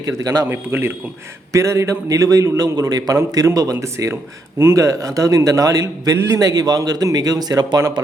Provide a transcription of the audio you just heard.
கிடைக்கிறதுக்கான அமைப்புகள் இருக்கும். பிறரிடம் நிலுவையில் உள்ள உங்களுடைய பணம் திரும்ப வந்து சேரும். அதாவது இந்த நாளில் வெள்ளி நகை வாங்குறது மிகவும் சிறப்பான.